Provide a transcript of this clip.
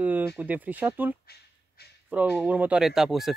cu defrișatul. Următoarea etapă o să